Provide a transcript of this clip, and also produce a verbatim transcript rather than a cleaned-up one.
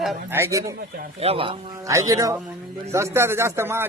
आहे की नाही? आहे की नाही? सस्ता तर जास्त महाग.